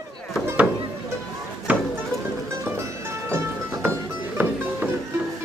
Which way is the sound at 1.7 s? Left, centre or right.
Right.